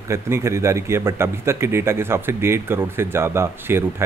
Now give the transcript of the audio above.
कितनी खरीदारी की है, बट अभी तक के डेटा के हिसाब से 1.5 करोड़ से ज़्यादा शेयर उठाए।